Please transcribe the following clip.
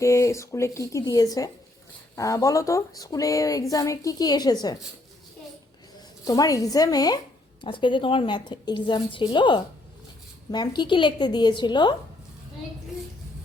স্কুলে কি কি দিয়েছে বলো তো? স্কুলে এক্সামে কি কি এসেছে তোমার এক্সামে? আজকে যে তোমার ম্যাথ এক্সাম ছিল, ম্যাম কি কি লিখতে দিয়েছিল?